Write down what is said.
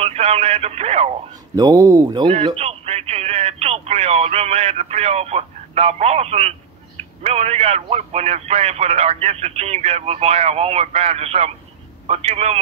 The time they had the playoff. No. They had two playoffs. Remember they had the playoff for now Boston. Remember they got whipped when they was playing for the, I guess the team that was gonna have home advantage or something. But you remember.